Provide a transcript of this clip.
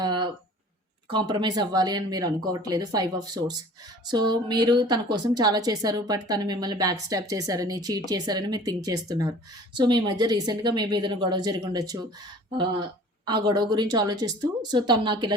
Compromise అవ్వాలి అని మీరు అనుకోవట్లేదు. Five of swords. So మీరు తన కోసం చాలా చేశారు, బట్ తను మిమ్మల్ని బ్యాక్ స్టాబ్ చేశారని, చీట్ చేశారని మీరు థింక్ చేస్తున్నారు. సో మీ మధ్య రీసెంట్గా మేబీ ఏదైనా గొడవ జరిగి ఉండొచ్చు. ఆ గొడవ గురించి ఆలోచిస్తూ, సో తను నాకు ఇలా